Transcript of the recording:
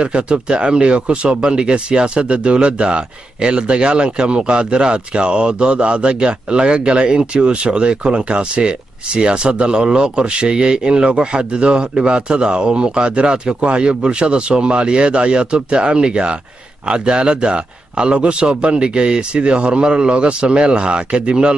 Shirka Tubta Amniga kusoo bandhigay siyaasadda dowladda ee la dagaalanka muqaadaraadka oo dood adag laga galay intii uu socday kulankaasi. Siyaasaddan oo loo qorsheeyey in lagu xadido dhibaatada uu muqaadaraadka ku hayo bulshada Soomaaliyeed ayaa Tubta Amniga Cadaaladda lagu soo bandhigay sidii horumar looga sameyn lahaa kadibna.